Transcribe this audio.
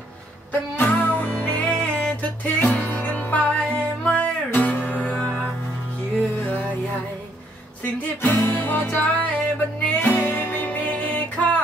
แต่มาวันนี้เธอทิ้งกันไปไม่เหลือ เยื่อใย สิ่งที่พึงพอใจบัดนี้ไม่มีค่า